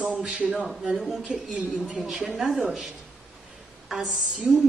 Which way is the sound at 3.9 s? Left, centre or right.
Centre.